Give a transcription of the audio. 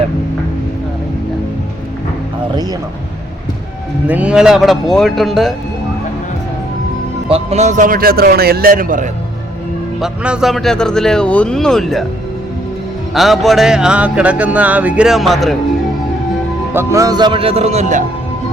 അറിയില്ല. അറിയണം. നിങ്ങൾ അവിടെ പോയിട്ടുണ്ട്. പത്മനാഭസ്വാമി ക്ഷേത്രമാണ് എല്ലാവരും പറയുന്നത്. പത്മനാഭസ്വാമി ക്ഷേത്രത്തിൽ ഒന്നുമില്ല. ആ പാടെ ആ കിടക്കുന്ന ആ വിഗ്രഹം മാത്രമേ ഉള്ളൂ. പത്മനാഭസ്വാമി ക്ഷേത്രമൊന്നുമില്ല.